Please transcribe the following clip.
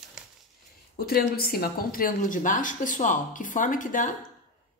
O triângulo de cima com o triângulo de baixo, pessoal, que forma que dá?